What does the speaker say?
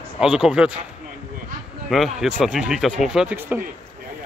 Also komplett. Ne? Jetzt natürlich nicht das Hochwertigste.